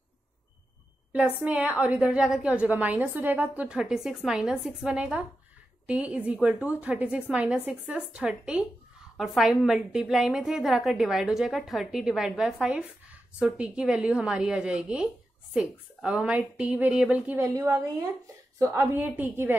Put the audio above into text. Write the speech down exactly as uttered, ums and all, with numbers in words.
Plus में है और इधर जाकर क्या हो जाएगा, माइनस हो जाएगा, तो thirty six minus six बनेगा। T is equal to thirty six minus six is thirty, और फाइव मल्टीप्लाई में थे, इधर आकर डिवाइड हो जाएगा, thirty divide by five, so t की वैल्यू हमारी आ जाएगी सिक्स। अब हमारी टी वेरिएबल की वैल्यू आ गई है। सो अब ये टी की वैल्यू।